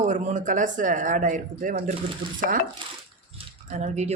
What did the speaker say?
ஒரு 3 colours add ஆகிருக்குது, வந்திருக்குது புதுசாக. அதனால் வீடியோ.